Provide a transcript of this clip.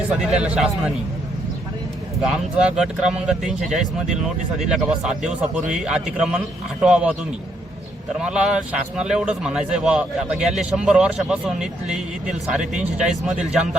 नोटिसा दिलेल्या शासनाने आमचा गट क्रमांक 340 मधील नोटिसा दिल्या का बा 7 दिवसापूर्वी अतिक्रमण हटवा बा तुम्ही. तर मला शासनाला एवढंच म्हणायचं आहे बा, आता गेले 100 वर्षापासून येथील सारे 340 मधील जनता.